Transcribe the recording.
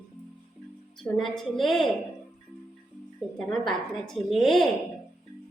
সোনা ছেলে, এটা আমার বাতলা ছেলে।